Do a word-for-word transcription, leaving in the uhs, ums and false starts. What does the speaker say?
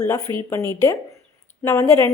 ஃபுல்லாக ஃபில் பண்ணிவிட்டு நான் வந்து ரெண்டு.